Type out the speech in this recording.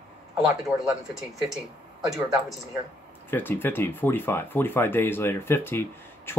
I locked the door at 11:15, 15. A doer of that which is inherent. 15, 15, 45, 45 days later, 15,